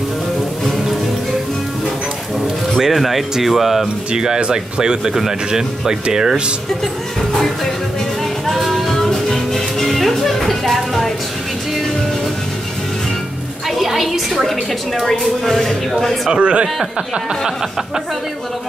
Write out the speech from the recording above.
Late at night, do you guys like play with liquid nitrogen? Like dares? We play with it late at night. We don't play with it that much. We do. I used to work in a kitchen though where you throw it at people. Oh really? Yeah. We're probably a little more.